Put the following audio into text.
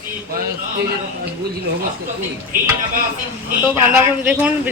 তো বাঁধাকপি দেখুন।